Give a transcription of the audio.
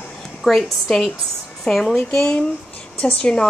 Great States Family Game. Test your knowledge.